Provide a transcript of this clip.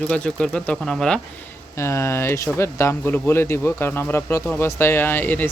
যোগাযোগ করবেন, তখন আমরা এসবের দামগুলো বলে দিব। কারণ আমরা প্রথম অবস্থায় এনে।